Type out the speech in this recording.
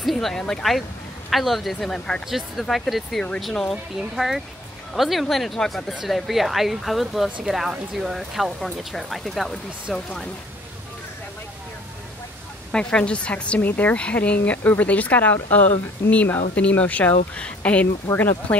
Disneyland. Like I love Disneyland Park. Just the fact that it's the original theme park. I wasn't even planning to talk about this today, but yeah, I would love to get out and do a California trip. I think that would be so fun. My friend just texted me. They're heading over. They just got out of Nemo, the Nemo show, and we're gonna plan.